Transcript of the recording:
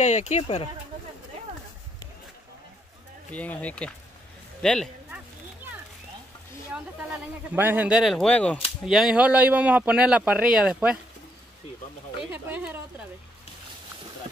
Hay aquí, pero bien, así que dele. ¿Y dónde está la leña que va a encender el juego? Ya solo ahí vamos a poner la parrilla después. Sí, vamos a Sí, se puede hacer otra vez.